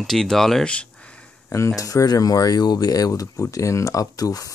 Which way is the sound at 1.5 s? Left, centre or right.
Left.